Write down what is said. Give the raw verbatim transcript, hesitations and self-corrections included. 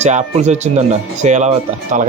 చేప పులుసు వచ్చిందండి, శీలావత తలకాయ.